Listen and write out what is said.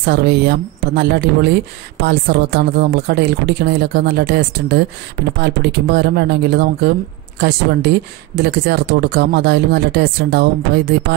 Serve ചെയ്യാം. അപ്പം നല്ല അടിപൊളി പാൽ സർബത്താണിത്. നമ്മൾ കടയിൽ കുടിക്കണതിലൊക്കെ നല്ല ടേസ്റ്റ് ഉണ്ട്. പിന്നെ പാൽപ്പൊടിക്കും പകരം വേണമെങ്കിൽ നമുക്ക് കശുവണ്ടി ഇതിലൊക്കെ ചേർത്ത് കൊടുക്കാം, അതായാലും നല്ല ടേസ്റ്റ് ഉണ്ടാവും. അപ്പോൾ ഇത്.